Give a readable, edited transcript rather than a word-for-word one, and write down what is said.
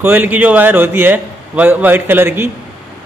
कोयल की जो वायर होती है वाइट कलर की।